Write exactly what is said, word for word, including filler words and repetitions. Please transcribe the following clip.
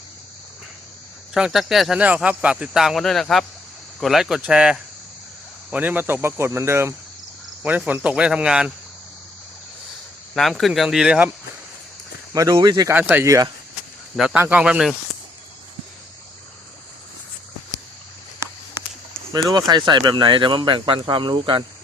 ช่องจักแจ้ Channel ครับ ฝากติดตามกันด้วยนะครับ กดไลค์กดแชร์ วันนี้มาตกปลากดเหมือนเดิม วันนี้ฝนตกไม่ได้ทำงาน น้ำขึ้นกำลังดีเลยครับ มาดูวิธีการใส่เหยื่อ เดี๋ยวตั้งกล้องแป๊บหนึ่ง ไม่รู้ว่าใครใส่แบบไหน เดี๋ยวมาแบ่งปันความรู้กัน